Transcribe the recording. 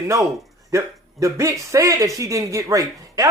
No. The bitch said that she didn't get raped.